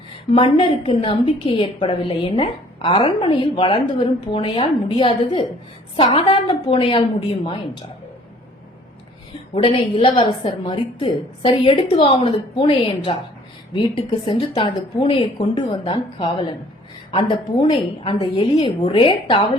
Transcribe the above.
மன்னருக்கு நம்பிக்கை ஏற்படவில்லை. என்ன, அரண்மனையில் வளர்ந்து வரும் பூனையால் முடியாதது சாதாரண பூனையால் முடியுமா என்றார். உடனே இளவரசர் மறித்து, சரி எடுத்து வா உனது பூனை என்றார். வீட்டுக்கு சென்று தனது பூனையை கொண்டு வந்தான் காவலன். அந்த பூனை அந்த எலியை ஒரே தாவல்.